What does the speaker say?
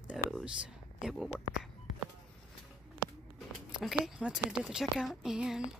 Those. It will work. Okay, let's head to the checkout and